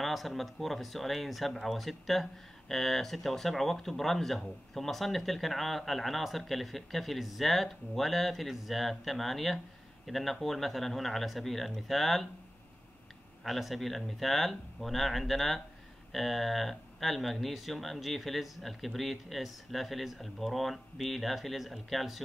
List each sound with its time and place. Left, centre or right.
0.0 s speech: centre
13.4 s speech: centre